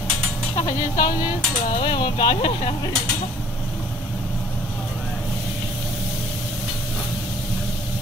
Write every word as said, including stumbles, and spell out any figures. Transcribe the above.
他肯定伤心死了，为我们表演两个礼拜。